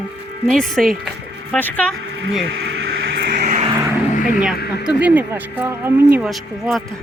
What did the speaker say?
Неси. Важка? Ні. Понятно. Тобі не важка, а мені важкувато.